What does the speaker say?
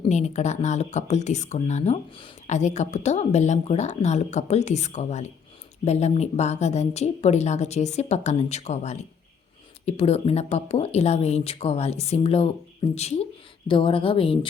నేను ఇక్కడ 4 కప్పులు తీసుకున్నాను. అదే కప్పుతో బెల్లం కూడా 4 కప్పులు తీసుకోవాలి. బెల్లంని బాగా దంచి పొడిలాగా చేసి పక్కనుంచుకోవాలి. ఇప్పుడు మినపప్పు ఇలా వేయించుకోవాలి. సిమ్లో ఉంచి దోరగా వేయించుకోవాలి.